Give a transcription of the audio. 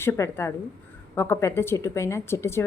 పెడతాడు. ఒక పెద్ద చెట్టు పైన చిట్ట చివరి.